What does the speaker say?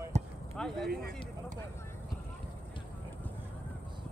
I didn't see the.